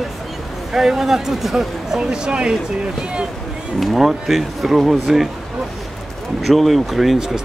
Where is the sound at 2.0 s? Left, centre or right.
Centre.